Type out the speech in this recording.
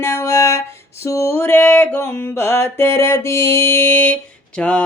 ಸೂರೆಗೊಂಬ ತೆರದಿ.